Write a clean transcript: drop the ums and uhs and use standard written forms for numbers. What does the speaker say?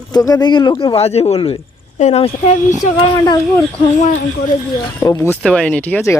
তোকে দেখে লোকে বাজে বলবে। এই না। হ্যাঁ, বিশ্বকর্মা ঠাকুর ক্ষমা করে দিও। ও বুঝতে পারিনি, ঠিক আছে।